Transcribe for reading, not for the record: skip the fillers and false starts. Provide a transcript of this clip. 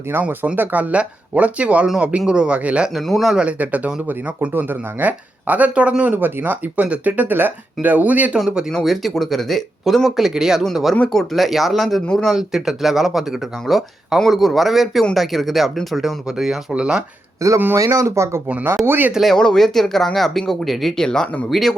பார்த்தீங்கன்னா அவங்க சொந்த காலில் உழைச்சி வாழணும் அப்படிங்கிற ஒரு வகையில் இந்த 100 நாள் வேலை திட்டத்தை வந்து பார்த்தீங்கன்னா கொண்டு வந்திருந்தாங்க. அதை தொடர்ந்து வந்து பார்த்தீங்கன்னா இப்போ இந்த திட்டத்தில் இந்த ஊதியத்தை வந்து பார்த்தீங்கன்னா உயர்த்தி கொடுக்கறது பொதுமக்களுக்கிடையே, அதுவும் இந்த வறுமை கோட்டில் யாரெல்லாம் இந்த 100 நாள் திட்டத்தில் வேலை பார்த்துக்கிட்டு இருக்காங்களோ அவங்களுக்கு ஒரு வரவேற்பே உண்டாக்கி இருக்குது அப்படின்னு சொல்லிட்டு வந்து பார்த்தீங்கன்னா சொல்லலாம். இதில் மெயினாக வந்து பார்க்க போகணும்னா ஊதியத்தில் எவ்வளோ உயர்த்தி இருக்கிறாங்க அப்படிங்கக்கூடிய டீட்டெயிலாம் நம்ம வீடியோ.